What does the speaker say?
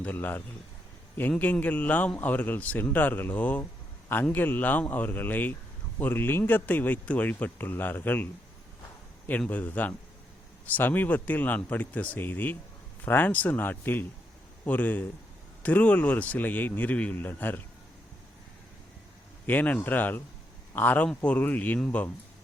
வந்துள்ளார்கள். எங்கெங்கெல்லாம் அவர்கள் சென்றார்களோ அங்கெல்லாம் அவர்களை ஒரு லிங்கத்தை வைத்து வழிபட்டுள்ளார்கள் என்பதுதான். சமீபத்தில் நான் படித்த செய்தி, பிரான்சு நாட்டில் ஒரு திருவள்ளுவர் சிலையை நிறுவியுள்ளனர். ஏனென்றால் அறம்பொருள் இன்பம்.